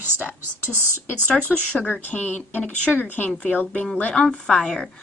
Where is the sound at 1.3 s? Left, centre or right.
Left.